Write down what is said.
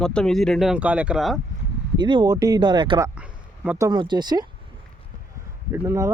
మొత్తం ఇది 2.25 ఎకరా, ఇది 1.5 ఎకరా. మొత్తం వచ్చేసి 2.5.